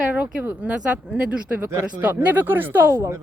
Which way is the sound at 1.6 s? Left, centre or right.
Right.